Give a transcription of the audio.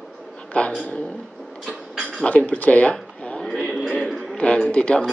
Akan makin berjaya ya, dan tidak.